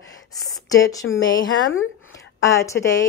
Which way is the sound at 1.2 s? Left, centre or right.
Left.